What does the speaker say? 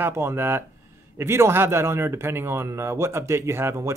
Tap on that. If you don't have that on there, depending on what update you have and what